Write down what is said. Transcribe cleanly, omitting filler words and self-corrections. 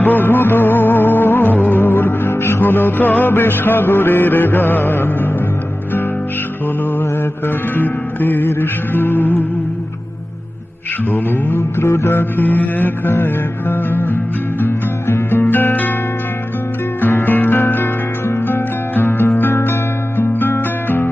বহুদূর, শোনো তবে সাগরের গান, শোনো একাকিত্বের সুর, সমুদ্র ডাকে একা একা।